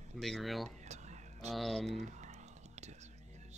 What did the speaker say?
I'm being real.